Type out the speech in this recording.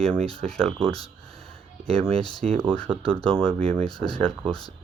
BME special course MSc O 70তম BME special course.